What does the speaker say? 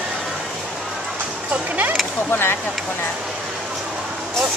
Coconut? Coconut ค่ะ coconut.